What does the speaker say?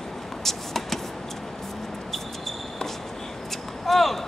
Oh.